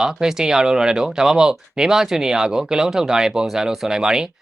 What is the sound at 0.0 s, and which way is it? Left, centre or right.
Speech, centre.